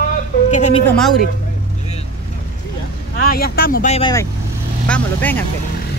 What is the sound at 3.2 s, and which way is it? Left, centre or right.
Speech, left.